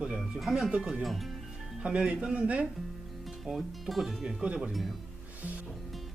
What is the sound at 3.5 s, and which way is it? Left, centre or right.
Speech, centre.